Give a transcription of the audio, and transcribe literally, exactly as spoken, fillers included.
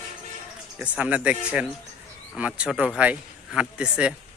সামনে দেখছেন আমার ছোট ভাই হাঁটতেছে।